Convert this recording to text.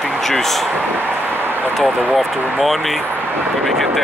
Juice. I told the wife to remind me when we get down.